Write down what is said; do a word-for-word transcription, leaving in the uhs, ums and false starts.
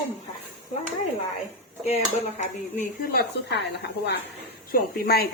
ค่ะหลายหลายแก่เบิดละค่ะนี่นี่คือล็อตสุดท้ายแล้วค่ะเพราะว่าช่วงปีใหม่